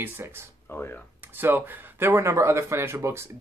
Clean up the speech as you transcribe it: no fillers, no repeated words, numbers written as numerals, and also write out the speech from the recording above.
Basics. Oh, yeah. So there were a number of other financial books.